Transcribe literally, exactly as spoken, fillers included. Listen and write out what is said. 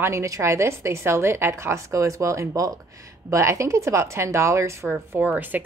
Wanting to try this, they sell it at Costco as well in bulk, but I think it's about ten dollars for four or six.